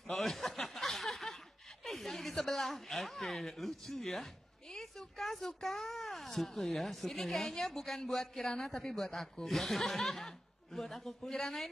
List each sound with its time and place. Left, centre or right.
0.1 s chuckle: centre
1.9 s speech: centre
8.5 s a woman's voice: centre